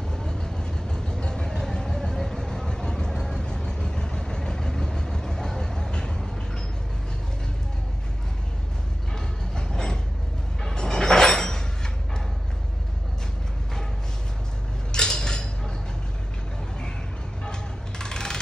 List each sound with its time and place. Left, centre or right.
0.1 s vehicle: centre
9.6 s train: centre
10.6 s sliding door: centre
14.9 s a sound: centre
17.5 s music: centre